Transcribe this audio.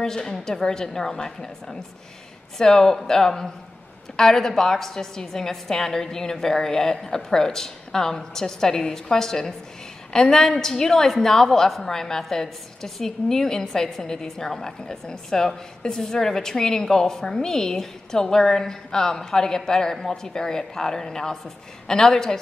And divergent neural mechanisms. So out of the box, just using a standard univariate approach to study these questions. And then to utilize novel fMRI methods to seek new insights into these neural mechanisms. So this is sort of a training goal for me to learn how to get better at multivariate pattern analysis and other types.